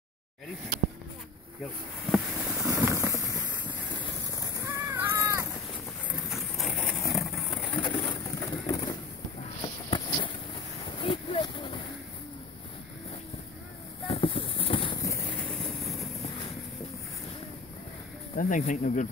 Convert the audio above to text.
Ready? Yeah. Go. That thing ain't no good.